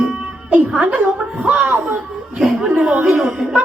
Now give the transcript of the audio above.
ไอ้หานนรกมันพ่อมึง แกมันบอกให้หยุด